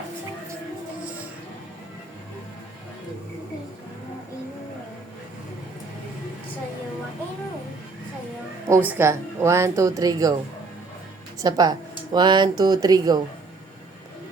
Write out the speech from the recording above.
Sa'yo ang inumin, sa'yo. Pose ka. 1, 2, 3, go. Isa pa. 1, 2, 3, go.